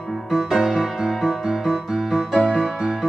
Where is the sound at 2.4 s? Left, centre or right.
Centre.